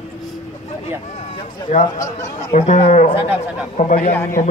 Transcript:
Ya, untuk pembagian.